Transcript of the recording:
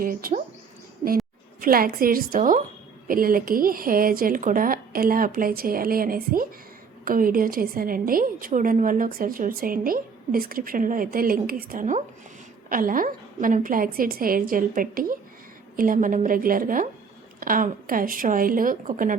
చేయొచ్చు. నేను ఫ్లాక్స్ సీడ్స్తో పిల్లలకి హెయిర్ జెల్ కూడా ఎలా అప్లై చేయాలి అనేసి ఒక వీడియో చేశానండి. చూడని వాళ్ళు ఒకసారి చూసేయండి, డిస్క్రిప్షన్లో అయితే లింక్ ఇస్తాను. అలా మనం flax seeds hair gel పెట్టి ఇలా మనం రెగ్యులర్గా castor oil, coconut.